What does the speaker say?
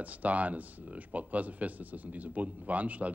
Star eines Sportpressefestes, das sind diese bunten Veranstaltungen.